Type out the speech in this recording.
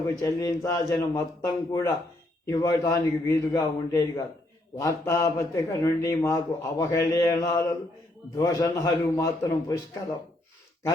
చెల్లించాల్సిన మొత్తం కూడా ఇవ్వటానికి వీలుగా ఉండేది కాదు. వార్తాపత్రిక నుండి మాకు అవహేళనలు, దూషణలు మాత్రం పుష్కలం.